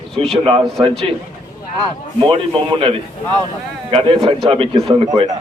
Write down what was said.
చూసిందా సంచి? మోడీ బొమ్మున్నది, గదే సంచి ఆమెకి ఇస్తుంది పోయినా.